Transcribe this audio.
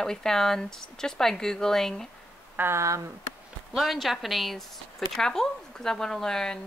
We found just by Googling learn Japanese for travel, because I want to learn.